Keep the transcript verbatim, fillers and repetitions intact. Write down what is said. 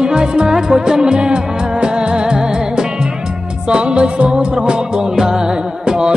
ហើយស្នេហ៍គួចិនម្នាក់ឯងសងដោយសូត្រក្រហមដួងដែង។